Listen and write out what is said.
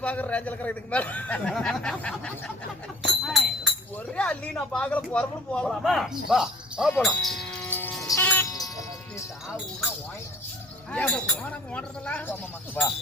பாக்குற ரேஞ்சில் இருக்கிற இதுக்கு மேல ஒரே அள்ளி நான் பாக்கல, புறப்பட்டு போகலாமா? வா வா போலாம். வா.